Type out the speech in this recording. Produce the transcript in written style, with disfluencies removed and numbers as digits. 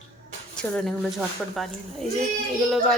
চলুন এগুলো ঝটপট বানিয়ে। এই যে এগুলো।